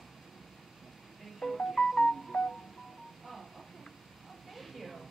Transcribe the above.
Are you sure? Yes, you. Oh, okay. Oh, thank you.